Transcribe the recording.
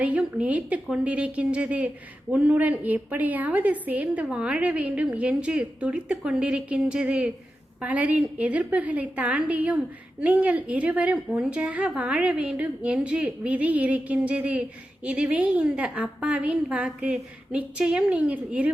நினைத்து கொண்டிருக்கின்றது. உன்னுடன் எப்படியாவது சேர்ந்து வாழ வேண்டும் என்று துடித்து கொண்டிருக்கின்றது. பலரின் எதிர்ப்புகளை தாண்டியும் நீங்கள் இருவரும் ஒன்றாக வாழ வேண்டும் என்று விதி இருக்கின்றது. இதுவே இந்த அப்பாவின் வாக்கு. நிச்சயம் நீங்கள்.